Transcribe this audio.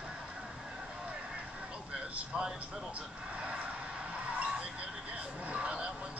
Lopez finds Middleton. They get it again. And that one.